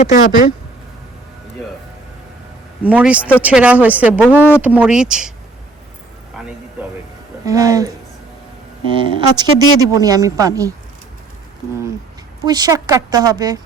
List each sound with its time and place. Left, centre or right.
0.0 s speech: left
2.8 s speech: centre
7.4 s speech: centre
9.0 s speech: centre
12.5 s speech: centre